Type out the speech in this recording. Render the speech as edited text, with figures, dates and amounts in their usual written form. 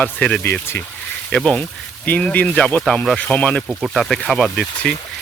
ছেড়ে দিয়েছি এবং 3 দিন যাবত আমরা সমানে পুকুরটাতে খাবার দিচ্ছি।